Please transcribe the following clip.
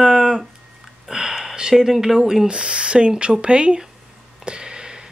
Shade and Glow in Saint Tropez.